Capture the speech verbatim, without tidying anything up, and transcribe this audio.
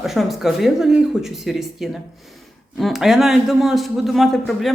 А що вам скажу? Я взагалі хочу сірі стіни. М, А я навіть думала, що буду мати проблеми.